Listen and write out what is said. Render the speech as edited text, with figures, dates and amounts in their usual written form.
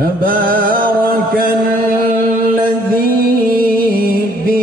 تبارك الذي.